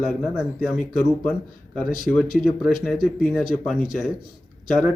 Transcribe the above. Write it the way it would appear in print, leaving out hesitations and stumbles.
लागणार आणि ते आम्ही करू पण, कारण शेवटचे जे प्रश्न आहे ते पिण्याचे पाणीचे आहे. चारा.